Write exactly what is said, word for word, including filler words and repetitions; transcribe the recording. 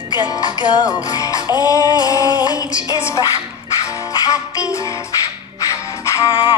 G, go. H is for happy.